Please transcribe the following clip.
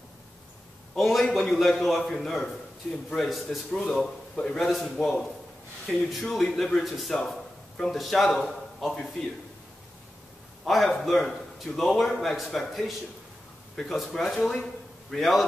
Only when you let go of your nerve to embrace this brutal but iridescent world can you truly liberate yourself from the shadow of your fear. I have learned to lower my expectation because gradually reality.